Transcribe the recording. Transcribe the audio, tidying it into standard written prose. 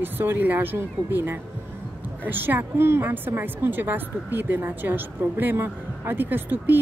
Scrisorile ajung cu bine. Și acum am să mai spun ceva stupid în aceeași problemă, adică stupid.